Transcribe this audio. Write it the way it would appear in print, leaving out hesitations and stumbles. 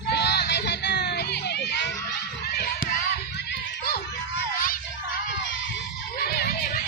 Jangan main sana. Ini.